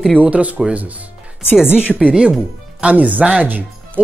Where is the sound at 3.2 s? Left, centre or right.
Right.